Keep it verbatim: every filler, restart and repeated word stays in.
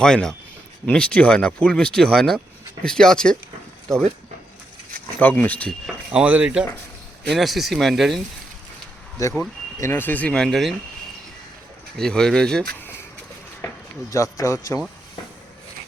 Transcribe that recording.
হয় না, মিষ্টি হয় না, ফুল মিষ্টি হয় না, মিষ্টি আছে তবে টক মিষ্টি। আমাদের এটা এনআরসিসি ম্যান্ডারিন, দেখুন এনআরসিসি ম্যান্ডারিন এই হয়ে রয়েছে। যাত্রা হচ্ছে আমার।